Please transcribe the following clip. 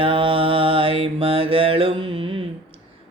മകളും.